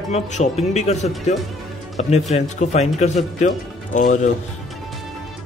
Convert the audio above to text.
में आप शॉपिंग भी कर सकते हो, अपने फ्रेंड्स को फाइंड कर सकते हो और।